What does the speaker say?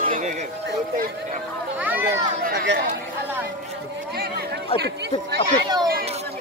Aduh, aduh.